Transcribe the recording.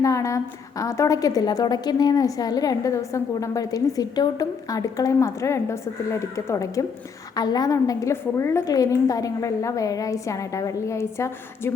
എന്താണ് തുടയ്ക്കത്തില്ല. തുടയ്ക്കുന്നതെന്ന് വെച്ചാൽ 2 ദിവസം കൂടുമ്പോഴത്തേനും സിറ്റൗട്ടും അടുക്കളയും മാത്രം 2 ദിവസത്തിലൊരിക്കൽ തുടയ്ക്കും. അല്ലാന്നുണ്ടെങ്കിൽ ഫുള്ള് ക്ലീനിങ് കാര്യങ്ങളെല്ലാം വ്യാഴാഴ്ചയാണ് കേട്ടോ. വെള്ളിയാഴ്ച.